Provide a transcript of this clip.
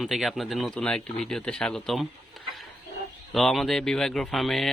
থেকে আপনাদের নতুন আরেকটি ভিডিওতে স্বাগতম। তো আমাদের বিভাগ্র ফার্মে।